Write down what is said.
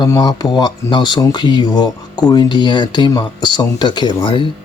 သမားဘဝနောက်ဆုံးခရီးကိုကိုရင်တီယန်အသင်းမှာအဆုံးသတ်ခဲ့ပါတယ်။